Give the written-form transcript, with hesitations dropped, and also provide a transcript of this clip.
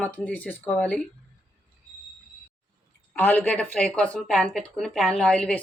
మొత్తం తీసేసుకోవాలి. ఆలుగడ్డ ఫ్రై కోసం ప్యాన్ పెట్టుకుని ప్యాన్లో ఆయిల్ వేసి.